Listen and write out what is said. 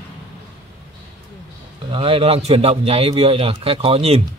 Đấy, nó đang chuyển động nháy, vì vậy là khá khó nhìn.